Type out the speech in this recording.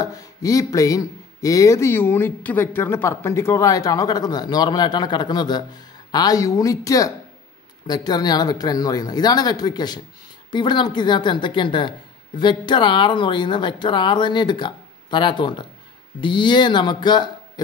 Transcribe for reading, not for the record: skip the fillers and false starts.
ഈ പ്ലെയിൻ ഏത് unit വെക്ടറിന് perpendicular ആയിട്ടാണോ കിടക്കുന്നത്, നോർമലായിട്ടാണ് കിടക്കുന്നത്, ആ യൂണിറ്റ് വെക്ടറിനെയാണ് വെക്ടർ എന്ന് പറയുന്നത്. ഇതാണ് വെക്ടർ ഇക്വേഷൻ. അപ്പോൾ ഇവിടെ നമുക്ക് ഇതിനകത്ത് എന്തൊക്കെയുണ്ട്? വെക്ടർ ആർ എന്ന് പറയുന്നത് വെക്ടർ ആർ തന്നെ എടുക്കാം, തരാത്തതുകൊണ്ട്. DA നമുക്ക്.